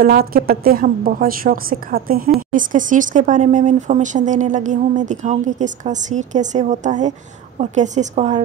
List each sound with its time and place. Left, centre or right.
0.0 s speech: right